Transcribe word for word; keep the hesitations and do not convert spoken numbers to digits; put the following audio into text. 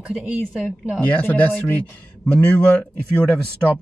Could easily not have been Yeah, so that's three. avoided. Maneuver, if you would have stopped.